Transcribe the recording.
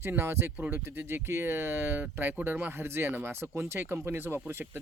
नावाचं एक प्रोडक्ट येते, जे की ट्रायकोडर्मा हर्जियानम, असं कोणत्याही कंपनीचं वापरू शकता.